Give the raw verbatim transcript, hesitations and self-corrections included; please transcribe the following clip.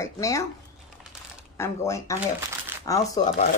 Right now, I'm going, I have also, I bought a